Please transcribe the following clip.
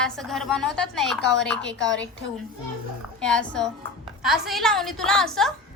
असं घर बनवतात ना, एकावर एक एकावर एक ठेवून. हे असं असंही लावणी तुला असं.